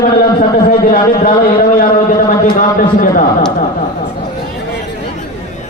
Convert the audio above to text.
మండలం సత్యసాయి జిల్లా డ్రాలో 26వ జత మంచి కాంపిటీషన్ జత.